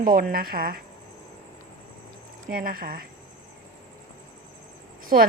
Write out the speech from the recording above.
บนนะคะ เนี่ยนะคะ ส่วน